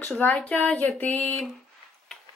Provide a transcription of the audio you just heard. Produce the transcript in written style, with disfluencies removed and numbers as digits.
Ξουδάκια γιατί.